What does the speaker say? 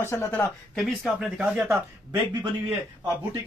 माशाअल्लाह ताला कमीज का आपने दिखा दिया था, बैग भी बनी हुई है और बूटी।